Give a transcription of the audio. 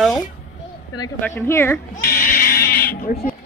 Then I come back in here. Where she?